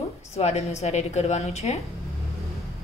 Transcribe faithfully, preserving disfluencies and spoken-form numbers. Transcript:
સ્વાદ અનુસાર એડ કરવાનું છે.